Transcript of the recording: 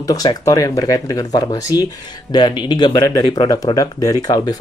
Untuk sektor yang berkaitan dengan farmasi, dan ini gambaran dari produk-produk dari Kalbe.